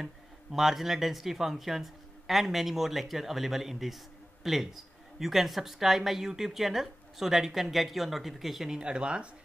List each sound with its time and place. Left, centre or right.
0.0 s speech: centre
8.6 s speech: centre